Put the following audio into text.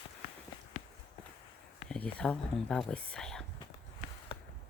여기서 공부하고 있어요.